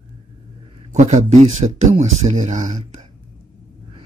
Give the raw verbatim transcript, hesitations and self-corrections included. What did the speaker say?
com a cabeça tão acelerada.